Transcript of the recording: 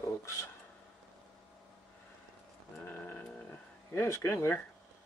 Looks. Yeah, it's getting there.